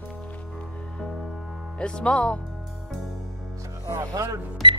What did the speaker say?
It's small. 100.